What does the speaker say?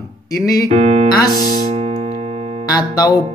Ini as atau